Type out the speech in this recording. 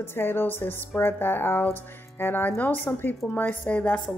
Potatoes and spread that out. And I know some people might say that's a